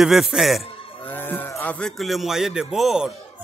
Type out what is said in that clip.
Devez faire? Avec les moyens de bord.